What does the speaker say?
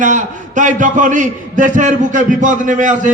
না। তাই যখনই দেশের বুকে বিপদ নেমে আসে।